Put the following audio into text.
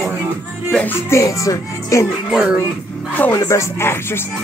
Best dancer in the world. Oh, and the best actress.